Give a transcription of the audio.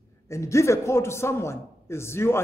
And give a call to someone as you are.